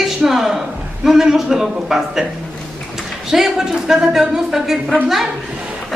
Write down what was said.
Фактично, ну, неможливо попасти. Ще я хочу сказати одну з таких проблем.